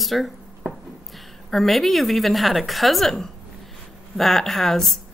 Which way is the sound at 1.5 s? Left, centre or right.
Centre.